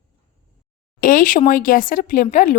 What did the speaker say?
এই সময় গ্যাসের ফ্লেমটা লো।